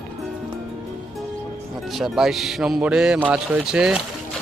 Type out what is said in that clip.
আচ্ছা, 22 নম্বরে মাছ হয়েছে।